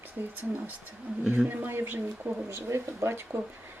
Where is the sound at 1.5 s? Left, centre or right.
Right.